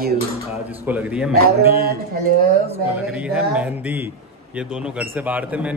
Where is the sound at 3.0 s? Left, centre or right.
Centre.